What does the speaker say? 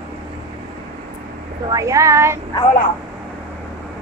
So, ayan. Wala.